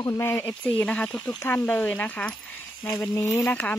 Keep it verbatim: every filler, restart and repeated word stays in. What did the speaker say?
คุณแม่ เอฟ ซี นะคะ ทุกๆท่านเลยนะคะ ในวันนี้นะคะ